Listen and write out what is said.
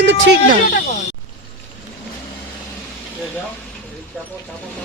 কিন্তু ঠিক না।